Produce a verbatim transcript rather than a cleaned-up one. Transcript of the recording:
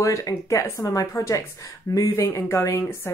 And get some of my projects moving and going. So.